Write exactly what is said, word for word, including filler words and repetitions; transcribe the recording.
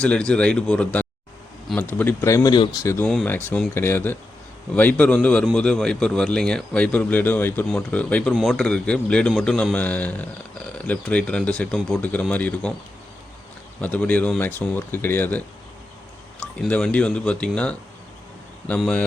Diesel அடித்து ride போகிறது தான். மற்றபடி ப்ரைமரி ஒர்க்ஸ் எதுவும் மேக்ஸிமம் கிடையாது. வைப்பர் வந்து வரும்போது வைப்பர் வரலைங்க. Wiper blade, wiper motor, wiper motor இருக்குது. பிளேடு மட்டும் நம்ம லெஃப்ட் ரைட் ரெண்டு செட்டும் போட்டுக்கிற மாதிரி இருக்கும். மற்றபடி எதுவும் மேக்ஸிமம் ஒர்க்கு கிடையாது. இந்த வண்டி வந்து பார்த்திங்கன்னா நம்ம.